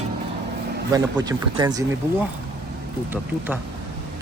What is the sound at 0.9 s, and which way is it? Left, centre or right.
Speech, centre.